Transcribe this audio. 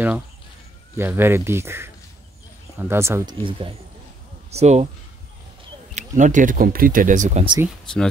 They are very big, and that's how it is, guys. So not yet completed, as you can see, it's not.